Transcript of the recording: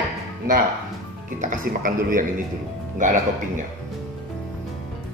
Nah, kita kasih makan dulu yang ini dulu. Nggak ada toppingnya.